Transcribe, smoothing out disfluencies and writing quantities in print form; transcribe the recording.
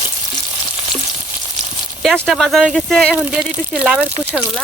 পেঁয়াজটা ভাজা হয়ে গেছে, এখন দিয়ে দিতেছি লাউয়ের খোসাগুলা।